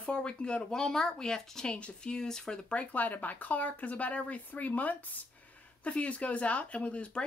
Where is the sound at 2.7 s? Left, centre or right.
Left.